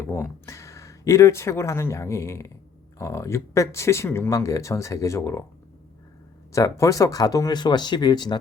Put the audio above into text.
이를 채굴하는 양이 676만 개 전 세계적으로. 자, 벌써 가동일수가 12일 지났.